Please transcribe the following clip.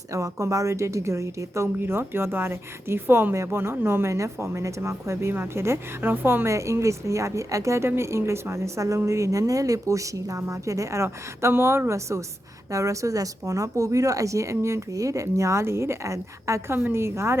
ဟို comparative degree တွေသုံးပြီးတော့ပြောသွားတယ်ဒီ formal ပေါ့နော် normal နဲ့ formal နဲ့ကျွန်မခွဲပေးမှာဖြစ်တယ်အဲ့တော့ formal English လေးအပြင် academic English မှာဆိုစာလုံးလေးတွေနည်းနည်းလေးပိုရှည်လာမှာဖြစ်တယ်အဲ့တော့ the more resource, the resources ပေါ့နော်ပိုပြီးတော့အရင်းအမြစ်တွေတဲ့များလေတဲ့ a company က။